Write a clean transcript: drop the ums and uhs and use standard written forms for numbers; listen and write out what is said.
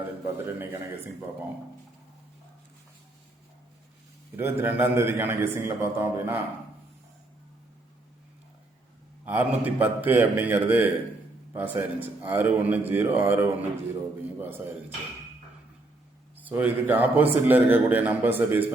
அப்படின்னு பார்த்துட்டு இன்றைக்கான கெஸ்ஸிங் பார்ப்போம். 22ஆம் தேதிக்கான கெஸ்ஸிங்கில் பார்த்தோம் அப்படின்னா 610 அப்படிங்கிறது பாஸ் ஆயிருந்துச்சு. 610 610 அப்படிங்கிறது பாஸ் ஆயிருந்துச்சு. ஸோ இதுக்கு ஆப்போசிட்டில் இருக்கக்கூடிய நம்பர்ஸை பேஸ்.